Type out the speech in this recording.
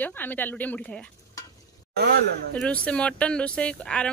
ଆମେ ଚାଲୁ ଟିକେ ମୁଢ଼ି ଖାଇବା। ରୋଷେଇ ମଟନ ରୋଷେଇ ଆରମ୍ଭ।